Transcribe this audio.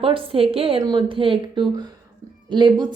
তারপর সেকে এর মধ্যে একটু লেবু।